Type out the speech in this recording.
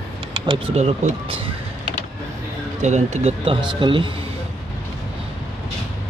Pipe sudah reput. Kita ganti getah sekali.